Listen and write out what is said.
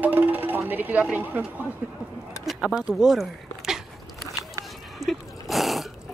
Kan dere ikke, du er flink med About the water.